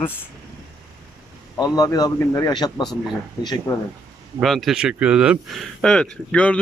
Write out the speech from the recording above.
Allah bir daha bu günleri yaşatmasın bize. Teşekkür ederim. Ben teşekkür ederim. Evet, gördüğünüz